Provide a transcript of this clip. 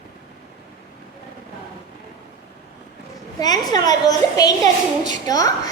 Friends, நம்ம இப்போ வந்து பெயிண்ட் அடிச்சு முடிச்சிட்டோம்.